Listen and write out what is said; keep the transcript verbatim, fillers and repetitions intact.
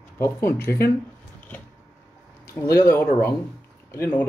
Popcorn chicken? Well, they got the order wrong. I didn't order.